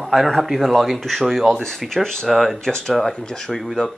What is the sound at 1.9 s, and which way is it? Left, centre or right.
Speech, centre.